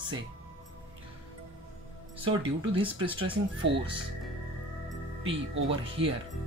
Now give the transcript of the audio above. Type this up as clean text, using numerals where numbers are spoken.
Say. So due to this prestressing force P over here,